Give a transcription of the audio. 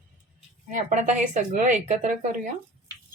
आणि आपण आता हे सगळं एकत्र करूया.